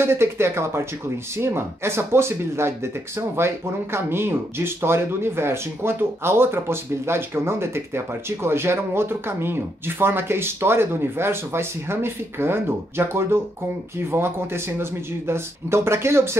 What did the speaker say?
Eu detectei aquela partícula em cima, essa possibilidade de detecção vai por um caminho de história do universo, enquanto a outra possibilidade, que eu não detectei a partícula, gera um outro caminho, de forma que a história do universo vai se ramificando de acordo com que vão acontecendo as medidas. Então, para aquele